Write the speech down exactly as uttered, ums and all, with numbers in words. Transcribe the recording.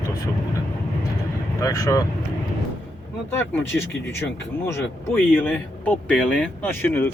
То все буде. Так що. Ну так, мальчишки, дівчонки, може, поїли, попили, а ще не.